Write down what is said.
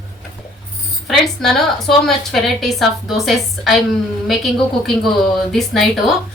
Friends, ನಾನು so much varieties of dosas I am making, cooking this night.